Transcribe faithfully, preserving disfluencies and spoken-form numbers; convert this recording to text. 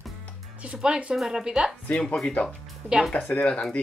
¿Se supone que soy más rápida? Sí, un poquito. Ya. No te acelera tantísimo.